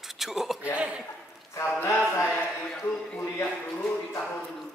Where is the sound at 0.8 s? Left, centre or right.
Centre.